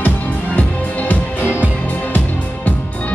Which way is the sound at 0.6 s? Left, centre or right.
Left.